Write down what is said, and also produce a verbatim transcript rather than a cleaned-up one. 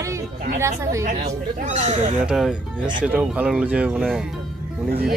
নিরাশা হয়ে গেছে। সেটা যে একটা বেশ, সেটাও ভালো লাগলো যে মানে উনি যে।